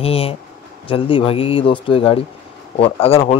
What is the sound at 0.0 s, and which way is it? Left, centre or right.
Speech, left.